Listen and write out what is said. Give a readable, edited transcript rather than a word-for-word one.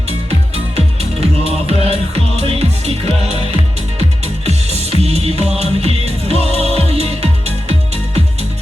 Про верховинський край, співанки твої.